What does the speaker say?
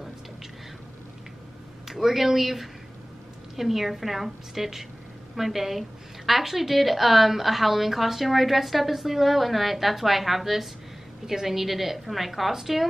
And Stitch. We're gonna leave him here for now. Stitch, my bae. I actually did a Halloween costume where I dressed up as Lilo, and that's why I have this, because I needed it for my costume.